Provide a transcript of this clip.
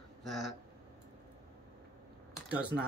that does not